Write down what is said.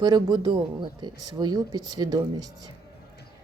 перебудовувати свою підсвідомість.